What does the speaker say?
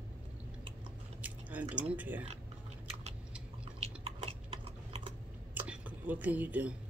I don't care. What can you do?